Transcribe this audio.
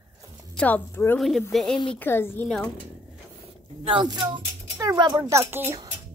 It's all ruined a bit because, you know, no, so they're rubber ducky.